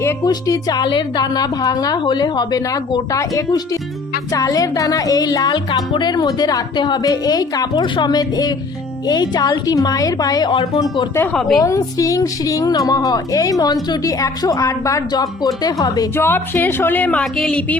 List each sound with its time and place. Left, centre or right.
0.3 s a woman's voice: left
5.9 s speech: left
6.1 s speech: left
6.7 s speech: left
7.0 s a woman's voice: left
11.5 s speech: left
15.1 s speech: left
16.1 s a woman's voice: left; by 17.7 s centre